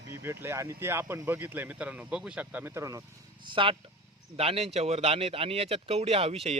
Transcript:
बी भेटलंय आणि ते आपण बघितलंय मित्रांनो. बघू शकता मित्रांनो, 60 दाण्यांच्या वर दाणे आहेत आणि याच्यात कवडी हा विषय.